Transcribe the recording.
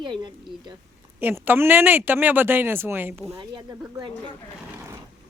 નથી દીધો. એમ તમને નહીં, તમે બધાયને શું આપ્યું? મારી આગળ ભગવાન.